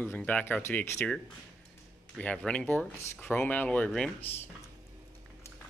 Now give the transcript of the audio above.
Moving back out to the exterior, we have running boards, chrome alloy rims.